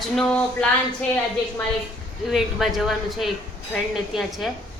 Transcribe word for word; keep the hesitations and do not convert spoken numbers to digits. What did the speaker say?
આજનો પ્લાન છે, આજે એક મારે ઇવેન્ટમાં જવાનું છે, એક ફ્રેન્ડને ત્યાં છે.